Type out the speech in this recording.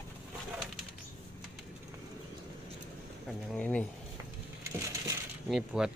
Yang ini buat